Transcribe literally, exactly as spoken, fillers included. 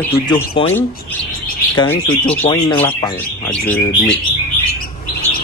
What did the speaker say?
Tujuh point sekarang ni tujuh point enam lapan harga duit.